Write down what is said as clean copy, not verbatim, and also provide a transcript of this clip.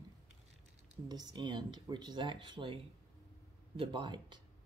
This end, which is actually the bite.